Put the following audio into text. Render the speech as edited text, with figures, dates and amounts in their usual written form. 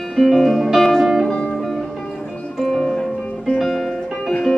(no speech)